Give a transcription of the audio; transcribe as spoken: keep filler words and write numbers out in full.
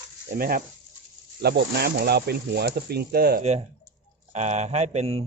เห็นไหมครับ ระบบน้ำของเราเป็นหัวสปริงเกอร์ อ่าให้เป็น